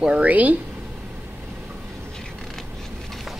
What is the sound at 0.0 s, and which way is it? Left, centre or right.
Speech, right.